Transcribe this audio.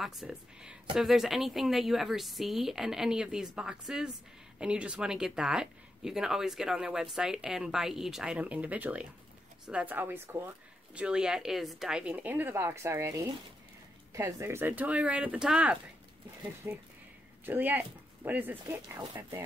Boxes. So if there's anything that you ever see in any of these boxes and you just want to get that, you can always get on their website and buy each item individually. So that's always cool. Juliet is diving into the box already because there's a toy right at the top. Juliet, what is this? Get out of there.